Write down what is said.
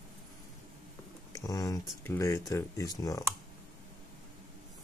And later is now.